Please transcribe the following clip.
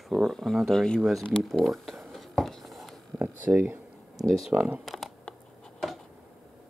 For another USB port, let's say this one.